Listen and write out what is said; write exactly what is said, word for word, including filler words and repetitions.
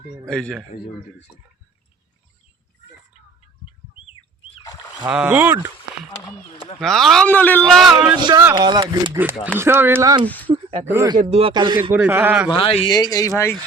এই যে। এই যে উল্টে দিছে। হ্যাঁ। গুড, আলহামদুলিল্লাহ। Good good. মিলান। এত লোকের দোয়া কালকে করেছে আমার ভাই, এই এই ভাই।